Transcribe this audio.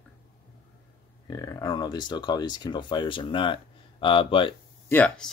Here, I don't know if they still call these Kindle Fires or not, but yeah.